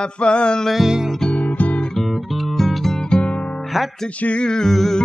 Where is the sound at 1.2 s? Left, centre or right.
Left.